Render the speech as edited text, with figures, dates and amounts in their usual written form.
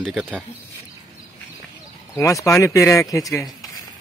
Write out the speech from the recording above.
दिक्कत है? कुआं से पानी पी रहे हैं खींच के।